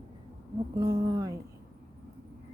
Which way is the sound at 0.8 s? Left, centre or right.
Centre.